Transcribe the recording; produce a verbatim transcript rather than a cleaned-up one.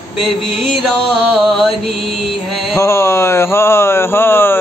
पे वीरानी है। हाय हाय हाय।